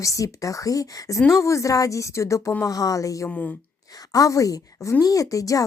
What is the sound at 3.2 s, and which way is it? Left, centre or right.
Speech, left.